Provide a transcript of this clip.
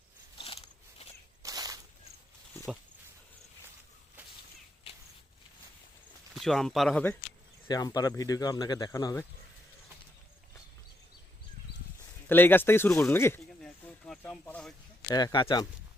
বাহ। কিছু আম পাড়া হবে, সেই আম পাড়া ভিডিওকে আপনাকে দেখানো হবে। তাহলে এই গাছ থেকে শুরু করুন নাকি? কাঁচা আম পাড়া হচ্ছে। হ্যাঁ, কাঁচা আম।